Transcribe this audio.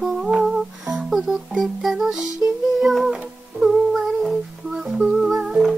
踊って楽しいよ。ふんわりふわふわ。